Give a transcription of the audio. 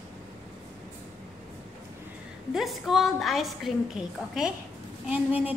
This called ice cream cake, okay? And we need